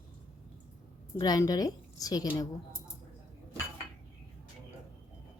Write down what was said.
গ্রাইন্ডারে ছেঁকে নেব।